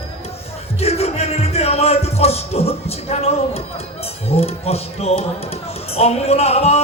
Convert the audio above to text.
কিন্তু মেনে নিতে আমার এত কষ্ট হচ্ছে কেন? খুব কষ্ট। অঙ্গনা আমার।